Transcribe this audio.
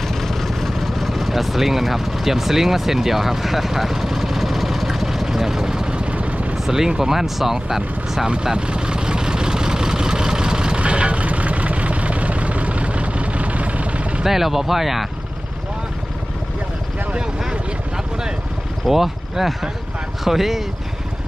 เดี๋ยวสลิงกันครับ เตรียมสลิงมาเส้นเดียวครับ เนี่ยผม สลิงประมาณ2 ตัน3 ตัน ได้แล้วบ่พ่อหยา ยังตัดบ่ได้ โอ้เนี่ย เฮ้ย